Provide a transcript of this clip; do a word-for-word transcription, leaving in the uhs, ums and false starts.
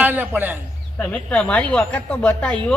એટલે પડ્યા. તમે તમારી વખત તો બતાવી.